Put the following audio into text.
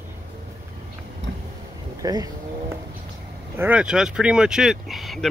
Okay. All right, so that's pretty much it. The